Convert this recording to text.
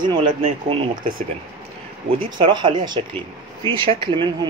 ولادنا يكونوا مكتسبينها. ودي بصراحة ليها شكلين، في شكل منهم.